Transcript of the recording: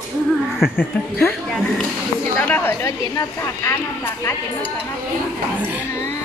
Ces tau noj hawm dua ces noj txog qab noj txog qab ces noj txog noj thiab noj txog noj thiab na.